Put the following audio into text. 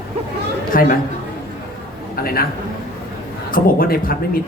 ให้ไหม อะไรนะ เขาบอกว่าในพัดไม่มี